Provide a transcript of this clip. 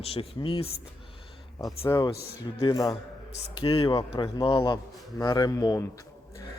Інших міст. А це ось людина з Києва пригнала на ремонт.